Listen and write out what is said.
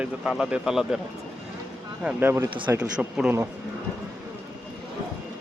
এই যে তালা দিয়ে রাখছে। হ্যাঁ, ব্যবহৃত সাইকেল সব পুরনো।